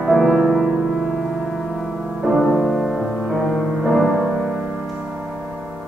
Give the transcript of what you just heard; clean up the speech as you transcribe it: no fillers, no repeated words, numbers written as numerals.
(no speech)